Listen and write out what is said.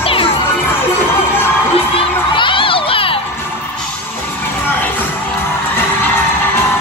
Go!